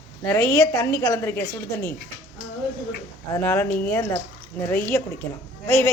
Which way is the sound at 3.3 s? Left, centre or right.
Centre.